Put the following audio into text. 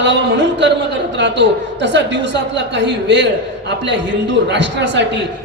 म्हणून कर्म करत राहतो, तसा दिवसातला काही वेळ आपल्या हिंदू राष्ट्रासाठी.